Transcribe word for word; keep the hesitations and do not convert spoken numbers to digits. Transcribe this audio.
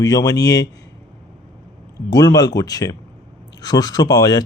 জমা নিয়ে গোলমাল করছে, শস্য পাওয়া যাচ্ছে।